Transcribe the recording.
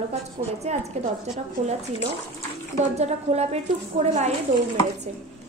কাজ করেছে, আজকে দরজাটা খোলা ছিল, দরজাটা খোলা পেয়ে টুক করে বাইরে দৌড় মেরেছে।